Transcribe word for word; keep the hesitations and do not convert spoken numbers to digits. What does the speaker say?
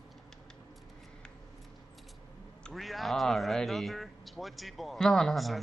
React with Alrighty. another twenty bomb. No, no, no.